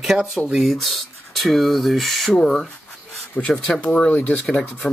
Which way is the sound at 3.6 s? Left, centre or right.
Centre.